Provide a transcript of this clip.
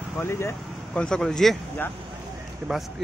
College है। कौन सा कॉलेज ये? या। ये।